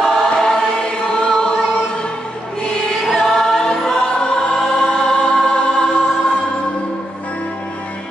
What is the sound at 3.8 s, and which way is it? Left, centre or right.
Choir, centre.